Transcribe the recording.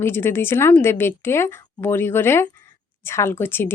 ভিজতে দিয়েছিলাম, দিয়ে বেটে বড়ি করে ঝাল করছি।